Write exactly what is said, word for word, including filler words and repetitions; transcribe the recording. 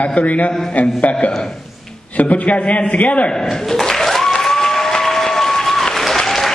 Katharina and Becca. So put your guys' hands together.